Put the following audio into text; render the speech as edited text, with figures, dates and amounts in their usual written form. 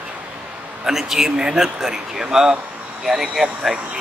અને જે મહેનત કરી છે એમાં ક્યારેક એમ થાય કે.